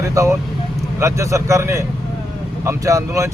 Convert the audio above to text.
करीत आहोत. राज्य सरकारने आमच्या आंदोलनाची.